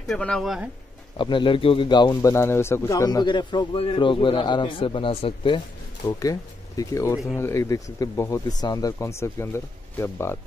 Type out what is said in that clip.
पे बना हुआ है, अपने लड़कियों के गाउन बनाने वैसा कुछ करना, गाउन वगैरह, फ्रॉक वगैरह कुछ भी फ्रॉक वगैरह आराम बना सकते हैं। से बना सकते हैं। ओके ठीक है। और ये देखिए, थोड़ा एक देख सकते हैं बहुत ही शानदार कॉन्सेप्ट के अंदर, क्या बात।